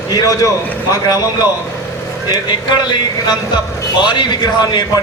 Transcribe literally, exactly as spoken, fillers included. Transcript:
ఈరోజు మా గ్రామంలో ఎ- ఎక్కడ లేనంత భారీ విగ్రహాన్ని ఏర్పాటు.